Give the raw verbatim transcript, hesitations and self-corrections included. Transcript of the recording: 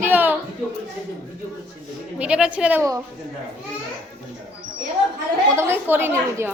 Video video করে ছেড়ে দেবো। প্রথম থেকে করিনি ভিডিও।